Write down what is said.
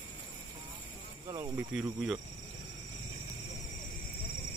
Kalau kombi biru kuwi yo.